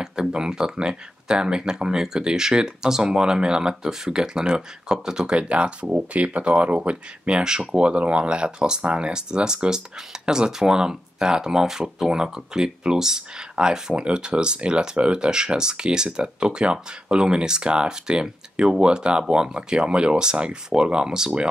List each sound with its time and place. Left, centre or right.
0.0 s speech: centre